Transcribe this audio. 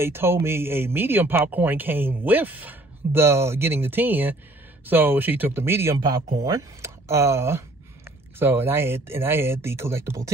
They told me a medium popcorn came with the getting the 10. So she took the medium popcorn. And I had the collectible.